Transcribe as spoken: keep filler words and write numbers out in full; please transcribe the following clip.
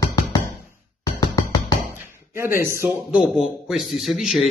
E adesso, dopo questi sedicesimi,